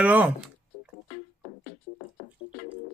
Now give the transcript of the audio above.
Hello.